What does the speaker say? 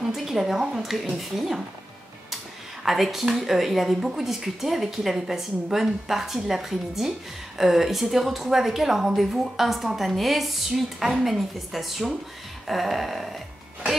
Qu'il avait rencontré une fille avec qui il avait beaucoup discuté, avec qui il avait passé une bonne partie de l'après-midi. Il s'était retrouvé avec elle en rendez-vous instantané suite à une manifestation. Et